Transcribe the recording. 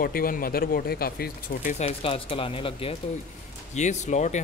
41 motherboard है, काफ़ी छोटे साइज़ का आजकल आने लग गया है। तो ये स्लॉट।